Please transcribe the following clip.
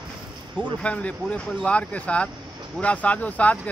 Full family, पूरे परिवार के साथ, पूरा साजो साज के।